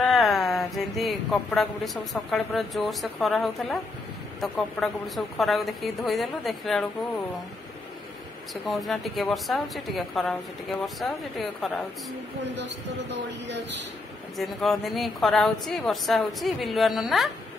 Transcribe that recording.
ଯେମିତି କପଡ଼ା କୁପଡ଼ି ସବୁ ସକାଳେ ପୁରା ଜୋରସେ ଖରା ହଉଥିଲା, ତ କପଡ଼ା କୁପଡ଼ି ସବୁ ଖରାକୁ ଦେଖିକି ଧୋଇଦେଲୁ। ଦେଖିଲା ବେଳକୁ ସେ କଣ ହଉଛି ନା, ଟିକେ ବର୍ଷା ହଉଛି, ଟିକେ ଖରା ହଉଛି, ଟିକେ ବର୍ଷା ହଉଛି, ଟିକେ ଖରା ହଉଛି। ମୁଁ ପୁଣି 10 ଥର ଦୌଡ଼ିକି ଯାଉଛି। ଯେମିତି କହନ୍ତିନି, ଖରା ହଉଛି, ବର୍ଷା ହଉଛି, ବିଲୁଆ ନନା।